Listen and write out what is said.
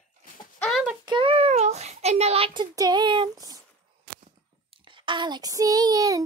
I'm a girl and I like to dance. I like singing.